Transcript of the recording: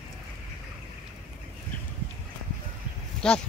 Gel.